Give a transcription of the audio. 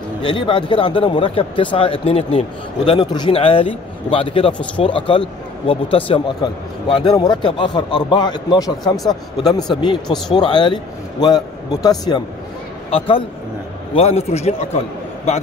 يليه بعد كده عندنا مركب 9 2 2، وده نيتروجين عالي وبعد كده فوسفور أقل وبوتاسيوم أقل. وعندنا مركب آخر 4 12 5، وده بنسميه فوسفور عالي وبوتاسيوم أقل ونيتروجين أقل. بعد.